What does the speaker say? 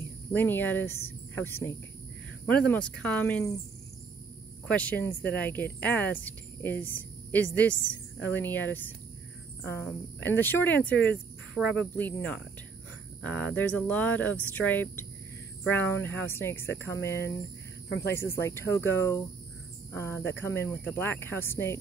Lineatus house snake. One of the most common questions that I get asked is, is this a lineatus? And the short answer is probably not. There's a lot of striped brown house snakes that come in from places like Togo, that come in with the black house snake.